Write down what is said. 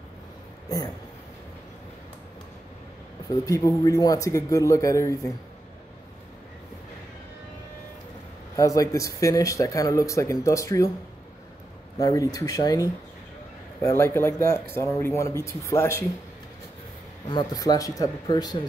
Damn. For the people who really want to take a good look at everything. Has like this finish that kind of looks like industrial. Not really too shiny. But I like it like that because I don't really want to be too flashy. I'm not the flashy type of person.